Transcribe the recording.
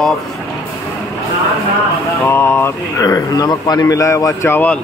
और नमक पानी मिलाया हुआ चावल।